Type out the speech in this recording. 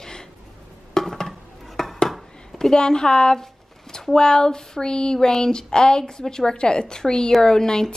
We then have 12 free range eggs, which worked out at €3.19.